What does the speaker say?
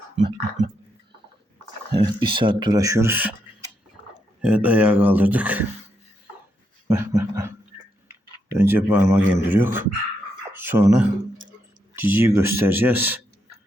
Evet, bir saat uğraşıyoruz. Evet, ayağa kaldırdık. Önce parmak emdiriyor. Sonra ciciyi göstereceğiz.